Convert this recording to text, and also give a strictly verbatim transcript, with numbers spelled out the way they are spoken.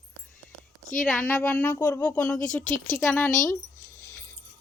কি রান্না বান্না করব কোনো কিছু ঠিক ঠিকানা নেই।